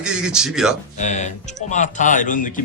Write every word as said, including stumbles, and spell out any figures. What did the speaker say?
이게, 이게 집이야? 예, 조그맣다 이런 느낌.